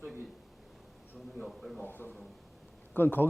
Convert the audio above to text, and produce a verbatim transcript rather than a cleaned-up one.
쪽이 중동이 얼마 없어서. 그건 거기.